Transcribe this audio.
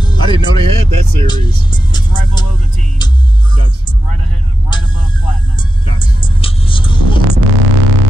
I didn't know they had that series. It's right below the team. Gotcha. Right ahead, right above Platinum. Gotcha.